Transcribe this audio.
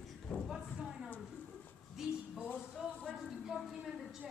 What's going on? This Bozo wants to compliment the chef.